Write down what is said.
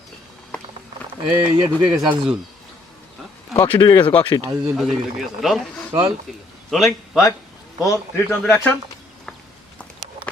এই ইয়ে ঢুকে গেছে আজিজুল। ককশিট ঢুকে গেছে, cork sheet. Azizul ঢুকে গেছে। Roll. চল। Rolling, 5 4 3 2 1 action.